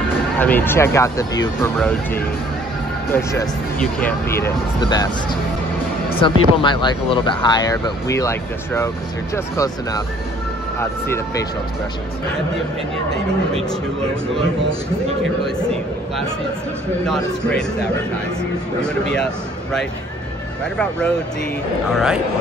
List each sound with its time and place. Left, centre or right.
0.4 s speech: centre
3.1 s speech: centre
6.1 s speech: centre
17.1 s a man's voice: centre
18.8 s a man's voice: centre
21.9 s a man's voice: centre